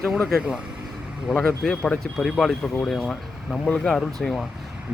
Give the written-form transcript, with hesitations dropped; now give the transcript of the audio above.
கூட கேட்கலாம். உலகத்தையே படைத்து பரிபாலிக்கக்கூடியவன் நம்மளுக்கும் அருள் செய்வான்.